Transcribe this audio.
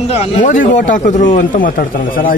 ಮೋದಿಗೆ ಓಟ್ ಹಾಕಿದ್ರು ಅಂತ ಮಾತಾಡ್ತಾರಲ್ಲ ಸರ್.